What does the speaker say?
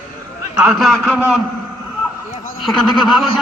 পাল্টা আক্রমণ, সেখান থেকে ভালো।